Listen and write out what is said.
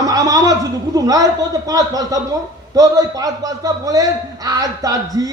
আমার শুধু কুটুম না, তোর যে পাঁচ পাঁচটা বোন, তোর ওই পাঁচ পাঁচটা বোনের আর তার ঝি।